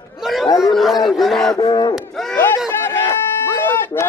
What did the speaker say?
Alimlar Jumadil.